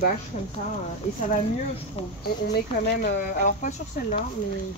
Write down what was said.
Bâche comme ça, et ça va mieux, je trouve. On met quand même, alors pas sur celle-là, mais.